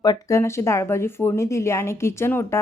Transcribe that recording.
पटकन अशी डाळभाजी फोडणी दिली आणि किचन ओटा.